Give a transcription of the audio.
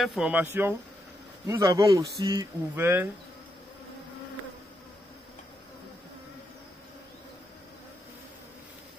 Information, nous avons aussi ouvert.